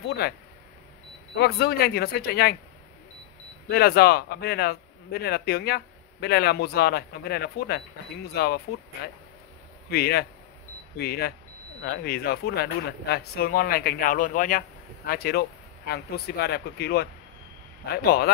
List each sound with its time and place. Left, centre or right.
0.0 s speech: left
1.3 s speech: left
3.6 s speech: left
9.8 s speech: left